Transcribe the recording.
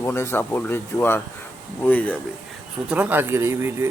জীবনে সাফল্যের জোয়ার বয়ে যাবে। সুতরাং আজকের এই ভিডিও।